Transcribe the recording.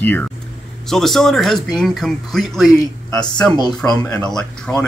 Here. So the cylinder has been completely assembled from an electronic.